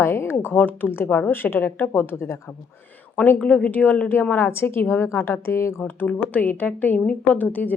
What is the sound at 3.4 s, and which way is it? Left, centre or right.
Speech, left.